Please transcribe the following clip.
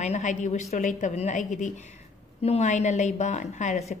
ꯍꯥꯏꯗꯤ ꯋꯤꯁꯇꯣ ꯂꯩꯇꯕꯅꯤꯅ ꯑꯩꯒꯤꯗꯤ ꯅꯨꯡꯉꯥꯏꯅ ꯂꯩꯕ ꯍꯥꯏꯔꯁꯦ.